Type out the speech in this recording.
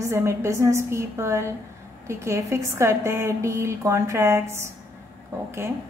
They meet business people, ठीक है, fix करते हैं deal, contracts, okay.